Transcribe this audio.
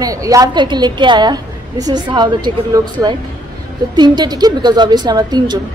याद करके लेके आया। This is how the ticket looks like. তো তিনটে ticket, because obviously আমরা তিনজন।